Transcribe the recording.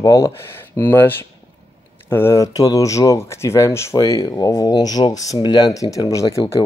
Bola, mas todo o jogo que tivemos houve um jogo semelhante em termos daquilo que